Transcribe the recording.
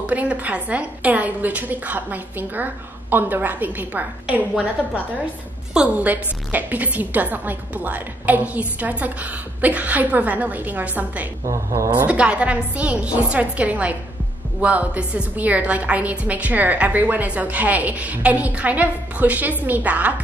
Opening the present, and I literally cut my finger on the wrapping paper. And one of the brothers flips it because he doesn't like blood. And he starts like hyperventilating or something. So the guy that I'm seeing, he starts getting like, whoa, this is weird. Like, I need to make sure everyone is okay. And he kind of pushes me back.